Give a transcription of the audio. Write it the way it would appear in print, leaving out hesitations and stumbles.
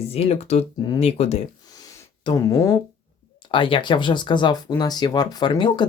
Зільок тут нікуди. Тому, а як я вже сказав, у нас є варп-фармілка.